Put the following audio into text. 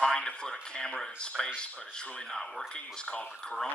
Trying to put a camera in space, but it's really not working, was called the Corona.